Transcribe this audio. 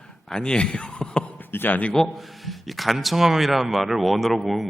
아니에요. 이게 아니고 이 간청함이라는 말을 원어로 보면